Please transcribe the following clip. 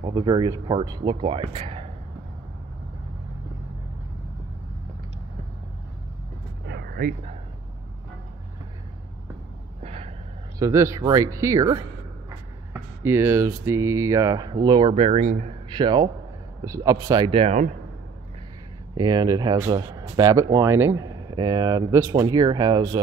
all the various parts look like. All right. So this right here is the lower bearing shell. This is upside down, and it has a Babbit lining, and this one here has